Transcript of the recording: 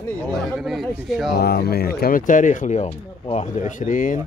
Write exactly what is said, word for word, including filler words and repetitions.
الله يغنيك ان شاء الله. امين. كم التاريخ اليوم؟ واحد وعشرين.